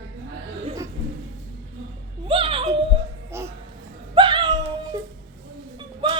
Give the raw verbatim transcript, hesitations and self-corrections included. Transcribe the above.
Wow! Wow!